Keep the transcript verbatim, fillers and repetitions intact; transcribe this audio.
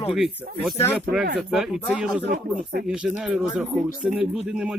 Дивіться, от є проект затверджений, і це є розрахунок, це інженери розраховують, це не люди не малюють.